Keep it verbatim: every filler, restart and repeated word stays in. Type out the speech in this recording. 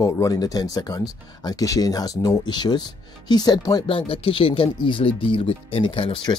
About running the ten seconds, and Kishane has no issues. He said point blank that Kishane can easily deal with any kind of stress.